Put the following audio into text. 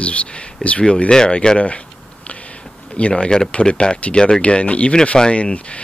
is really there. I gotta, you know, I gotta put it back together again. Even if I